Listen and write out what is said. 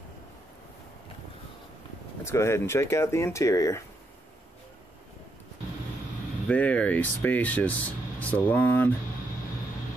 Let's go ahead and check out the interior. Very spacious salon.